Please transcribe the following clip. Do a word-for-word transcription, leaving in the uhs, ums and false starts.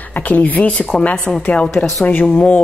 Aquele vício e começam a ter alterações de humor.